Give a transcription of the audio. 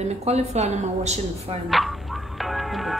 Me cauliflower no ma wɔhye no fine no.